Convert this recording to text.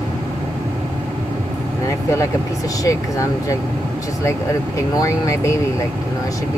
And then I feel like a piece of shit because I'm just like ignoring my baby. Like, you know, I should be.